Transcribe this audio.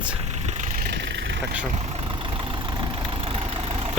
Так що.